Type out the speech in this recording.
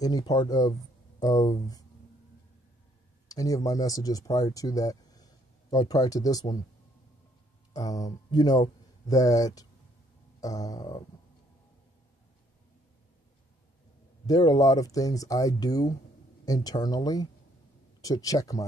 any part of any of my messages prior to that, or prior to this one, you know that there are a lot of things I do internally to check